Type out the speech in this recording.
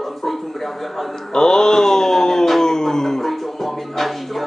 អូ។